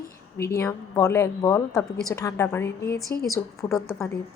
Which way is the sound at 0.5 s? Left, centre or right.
Centre.